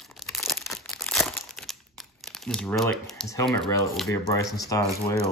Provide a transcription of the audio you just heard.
This relic, this helmet relic will be a Bryson Stott as well.